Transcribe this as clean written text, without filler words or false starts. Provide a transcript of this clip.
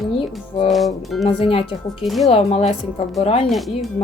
На заняттях у Кирила малесенька вбиральня, і в